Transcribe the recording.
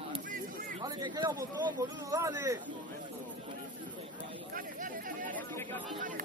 Dale, que queda un montón, boludo, dale.